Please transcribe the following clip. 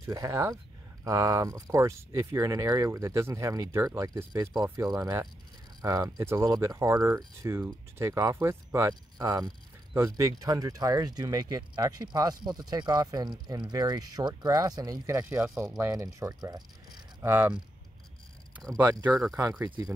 To have. Of course, if you're in an area that doesn't have any dirt like this baseball field I'm at, it's a little bit harder to take off with, but those big Tundra tires do make it actually possible to take off in very short grass, and you can actually also land in short grass. But dirt or concrete's even